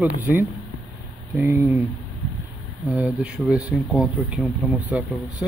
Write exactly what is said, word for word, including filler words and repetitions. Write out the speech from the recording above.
Produzindo. Tem, é, deixa eu ver se eu encontro aqui um para mostrar para vocês.